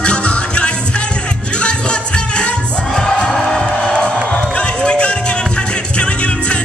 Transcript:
Come on, guys, 10 hits. You guys want 10 hits? Guys, we gotta give him 10 hits. Can we give him 10?